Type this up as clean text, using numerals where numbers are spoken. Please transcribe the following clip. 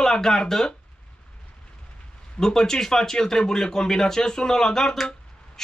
La gardă, după ce își face el treburile combinație, sună la gardă.